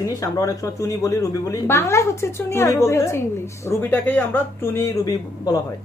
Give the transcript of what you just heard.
জিনিস আমরা অনেক সময় চুনি বলি, রুবি বলি। বাংলায় হচ্ছে চুনি আর রুবি হচ্ছে ইংলিশ। রুবিটাকেই আমরা চুনি রুবি বলা হয়।